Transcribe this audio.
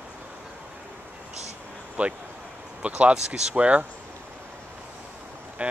Like Vaclavsky Square.